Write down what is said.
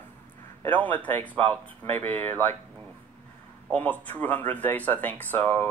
It only takes about maybe like almost 200 days, I think, so.